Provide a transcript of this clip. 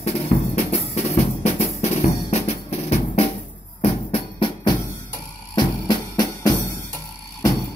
(no speech)